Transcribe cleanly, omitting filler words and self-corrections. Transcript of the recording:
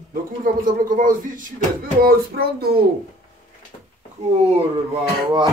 No kurwa, bo zablokowało świdec. Wyłącz z prądu! Kurwa,